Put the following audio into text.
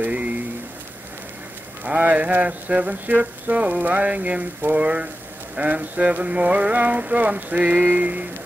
I have seven ships all lying in port, and seven more out on sea.